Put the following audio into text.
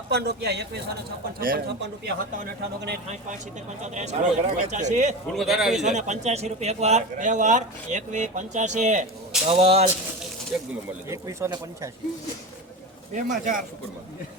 56 રૂપિયા, 2156, 56, 56 રૂપિયા, 57, 58, 59, 60, 5, 70, 75, 80, 85, 2185 રૂપિયા એક વાર, બે વાર, 2185, ધવલ. 2185. બેમાં ચાર.